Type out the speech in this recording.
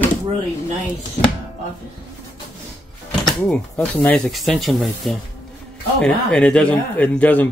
Really nice office. Ooh, that's a nice extension right there. Oh, wow. And it doesn't